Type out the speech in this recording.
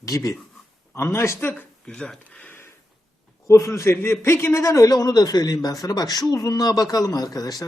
Gibi. Anlaştık. Güzel. Kosinüs 50. Peki neden öyle, onu da söyleyeyim ben sana. Bak şu uzunluğa bakalım arkadaşlar.